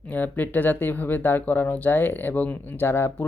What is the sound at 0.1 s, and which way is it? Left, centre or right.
Speech, left.